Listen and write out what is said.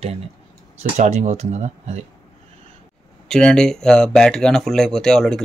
అయింది. So charging అవుతుంది కదా అది. చూడండి, బ్యాటరీ కన్నా ఫుల్ అయిపోతే ఆల్రెడీ.